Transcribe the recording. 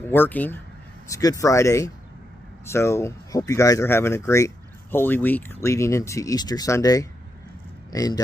Working. It's Good Friday, so hope you guys are having a great Holy Week leading into Easter Sunday. And